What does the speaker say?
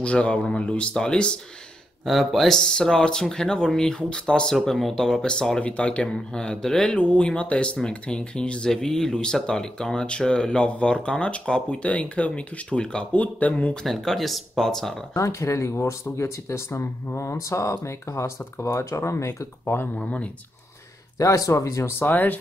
Ուժեղ ա ուրեմն լույս տալիս։ Այս սրա արդյունքն է, որ մի 8-10 րոպե մոտավորապես արևի տակ եմ դրել ու հիմա տեսնում ենք, թե ինքը ինչ ձևի լույս է տալի։ Կանաչը լավ վառ կանաչ, կապույտը ինքը մի քիչ թույլ կապույտ, դե մուգն էլ կար, ես բաց առա։ Սրանք էլ էլի որ ստուգեցի, տեսնեմ ոնց է, մեկը հաստատ կվաճառեմ, մեկը կպահեմ ուրեմն ինձ։ Դե այսօրվա վիդեոն սա էր։